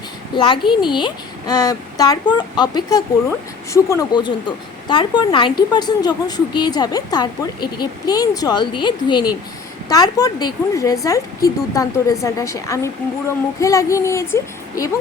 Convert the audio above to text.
লাগিয়ে নিয়ে তারপর অপেক্ষা করুন শুকনো পর্যন্ত। তারপর 90% যখন শুকিয়ে যাবে, তারপর এটিকে প্লেন জল দিয়ে ধুয়ে নিন। তারপর দেখুন রেজাল্ট, কি দুর্দান্ত রেজাল্ট আসে। আমি পুরো মুখে লাগিয়ে নিয়েছি এবং।